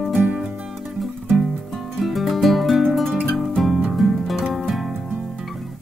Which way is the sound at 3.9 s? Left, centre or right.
Centre.